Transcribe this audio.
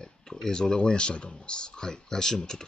映像で応援したいと思います。はい。来週もちょっと。